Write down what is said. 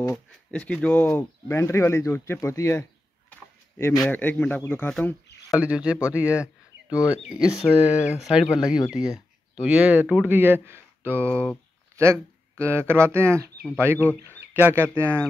तो इसकी जो बैटरी वाली जो चिप होती है, ये मैं एक मिनट आपको दिखाता हूँ। वाली जो चिप होती है जो इस साइड पर लगी होती है, तो ये टूट गई है। तो चेक करवाते हैं भाई को, क्या कहते हैं।